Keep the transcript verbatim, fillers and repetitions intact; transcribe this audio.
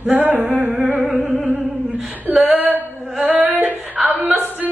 Learn, learn, I must.